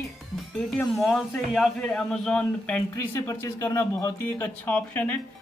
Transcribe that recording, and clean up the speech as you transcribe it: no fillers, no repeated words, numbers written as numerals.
Paytm mall से या फिर अमेजॉन पेंट्री से परचेज करना बहुत ही एक अच्छा ऑप्शन है।